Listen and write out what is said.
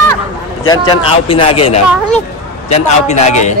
ចិនអោពីណាគេណាចិនអោពីណាគេ?